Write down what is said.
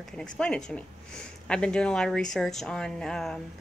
Can explain it to me. I've been doing a lot of research on